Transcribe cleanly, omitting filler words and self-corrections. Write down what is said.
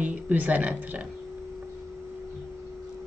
Üzenetre.